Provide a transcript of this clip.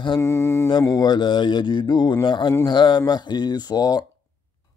جهنم ولا يجدون عنها محيصا.